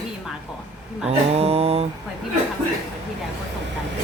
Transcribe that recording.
พี่มาก่อนพี่มา อ๋อ พอพี่มาทำงานไปที่แล้วก็ส่งกัน